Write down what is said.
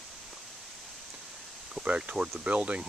Go back toward the building.